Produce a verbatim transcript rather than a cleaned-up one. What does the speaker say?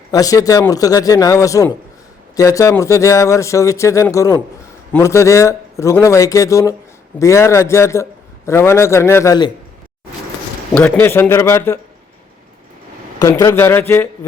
असे त्या मृतकाचे नाव असून त्याचा मृतदेहावर शवविच्छेदन करून मृतदेह रुग्णवाहिकेतून बिहार राज्यात रवाना करण्यात आले. घटनेसंदर्भात कंत्राटदाराचे.